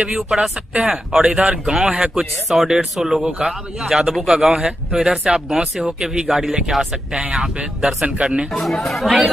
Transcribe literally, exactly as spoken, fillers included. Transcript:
भी ऊपर आ सकते हैं। और इधर गांव है कुछ सौ डेढ़ सौ लोगों का, जादवों का गांव है, तो इधर से आप गांव से होके भी गाड़ी लेके आ सकते हैं यहाँ पे दर्शन करने।